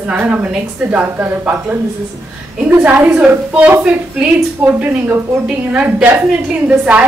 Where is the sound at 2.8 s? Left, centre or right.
Right.